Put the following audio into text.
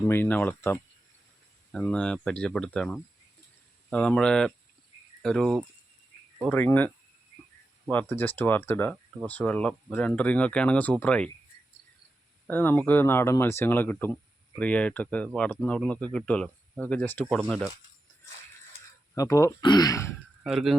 മീനിനെ വളർത്താം എന്ന് പരിചയപ്പെടുത്തുകയാണ്. അത് നമ്മുടെ ഒരു റിങ് വാർത്ത് ജസ്റ്റ് വാർത്തിടുക, കുറച്ച് വെള്ളം, ഒരു 2 റിങ്ങൊക്കെ ആണെങ്കിൽ സൂപ്പറായി. അത് നമുക്ക് നാടൻ മത്സ്യങ്ങളെ കിട്ടും ഫ്രീ ആയിട്ടൊക്കെ, പാടത്തുനിന്ന് അവിടെ നിന്നൊക്കെ കിട്ടുമല്ലോ. അതൊക്കെ ജസ്റ്റ് കൊണ്ടുവന്നിടുക. അപ്പോൾ അവർക്ക്.